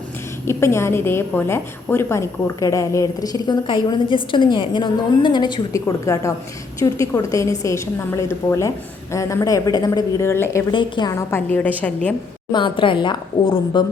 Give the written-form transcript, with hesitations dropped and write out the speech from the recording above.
ഇപ്പം ഞാൻ ഇതേപോലെ ഒരു പനിക്കൂർക്കയുടെ ഇല എടുത്തിട്ട് ശരിക്കും ഒന്ന് കൈ കൊണ്ടൊന്ന് ജസ്റ്റ് ഒന്ന് ഇങ്ങനെ ഒന്നിങ്ങനെ ചുരുട്ടി കൊടുക്കുക കേട്ടോ. ചുരുട്ടി കൊടുത്തതിന് ശേഷം നമ്മളിതുപോലെ നമ്മുടെ വീടുകളിൽ എവിടെയൊക്കെയാണോ പല്ലിയുടെ ശല്യം, മാത്രമല്ല ഉറുമ്പും.